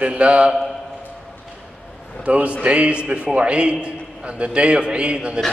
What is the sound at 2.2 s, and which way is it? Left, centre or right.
A man's voice, right.